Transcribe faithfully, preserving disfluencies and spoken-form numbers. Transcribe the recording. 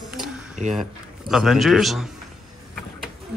You got Avengers?